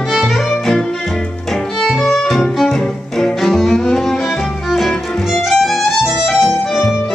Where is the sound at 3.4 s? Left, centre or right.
Centre.